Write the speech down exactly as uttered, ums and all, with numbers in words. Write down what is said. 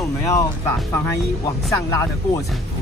我们要把防寒衣往上拉的过程。